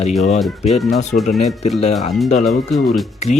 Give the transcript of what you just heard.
ஐயோ, அது பேர் என்ன சொல்கிறேனே தெரியல. அந்த அளவுக்கு ஒரு.